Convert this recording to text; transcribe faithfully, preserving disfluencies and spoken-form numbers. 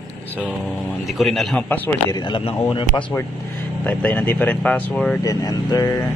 So, hindi ko rin alam ang password, hindi rin alam ng owner password. Type tayo ng different password, then enter.